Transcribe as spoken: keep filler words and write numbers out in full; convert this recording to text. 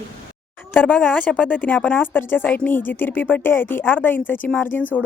तर बघा, अशा पद्धतीने आपण अस्तरच्या साईडनी ही जी तिरपी पट्टी आहे ती अर्धा इंचाची मार्जिन सोडून.